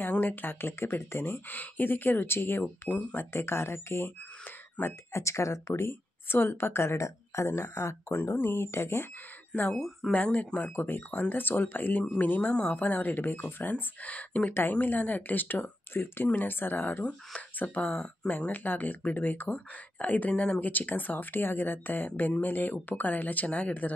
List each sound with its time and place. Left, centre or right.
0.0 s speech: left
1.5 s speech: left
2.9 s a woman's voice: left
3.2 s speech: left
4.8 s a woman's voice: left
5.1 s speech: left
6.2 s speech: left
9.8 s speech: centre
10.1 s speech: left
12.4 s a woman's voice: left
12.7 s speech: left
14.5 s speech: left
15.9 s speech: left